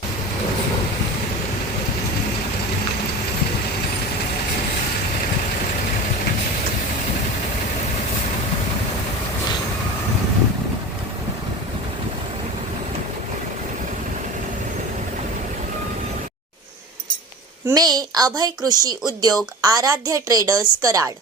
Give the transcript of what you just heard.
मे अभय कृषी उद्योग, आराध्य ट्रेडर्स, कराड.